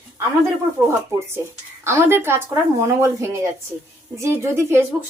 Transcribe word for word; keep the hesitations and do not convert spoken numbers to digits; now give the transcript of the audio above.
আমাদের উপর প্রভাব পড়ছে, আমাদের কাজ করার মনোবল ভেঙে যাচ্ছে। যে যদি ফেসবুক।